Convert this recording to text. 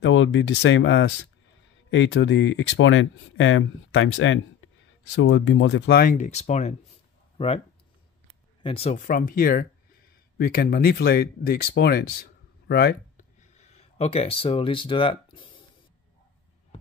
That will be the same as a to the exponent m times n. So we'll be multiplying the exponent, right? And so from here, we can manipulate the exponents, right? Okay, so let's do that.